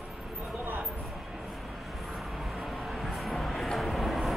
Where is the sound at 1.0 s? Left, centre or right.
Centre.